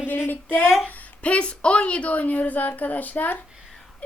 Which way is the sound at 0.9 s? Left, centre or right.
Left.